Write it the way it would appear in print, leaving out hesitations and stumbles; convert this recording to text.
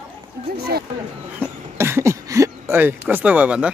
ऐ कस्तो भयो भन्दा?